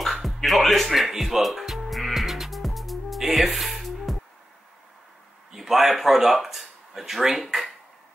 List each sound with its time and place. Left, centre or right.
0.0 s music: centre
5.5 s speech: centre